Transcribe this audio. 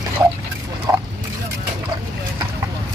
นี่เรื่องมาเปิดกุ้งเลยไม่ต้องห่วง